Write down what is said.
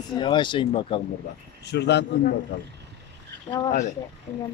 Yavaşça in bakalım buradan. Şuradan in bakalım. Yavaş. Hadi.